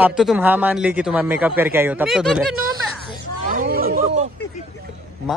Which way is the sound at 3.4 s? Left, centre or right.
Right.